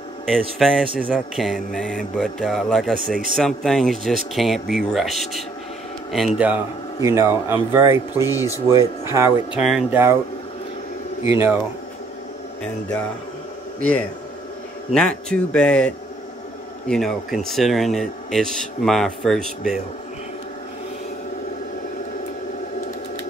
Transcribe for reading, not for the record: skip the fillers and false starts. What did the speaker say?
As fast as I can, man. But like I say, some things just can't be rushed. And, you know, I'm very pleased with how it turned out, you know. And, yeah, not too bad, you know, considering it is my first build.